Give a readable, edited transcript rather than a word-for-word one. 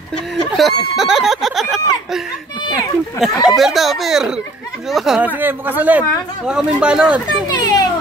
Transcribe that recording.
Apir daw, apir. Oh, sige, bukas ulit. Huwag kaming balot.